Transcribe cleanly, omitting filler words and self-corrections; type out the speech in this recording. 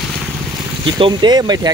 ขี้ตมเต็มใบแท็ก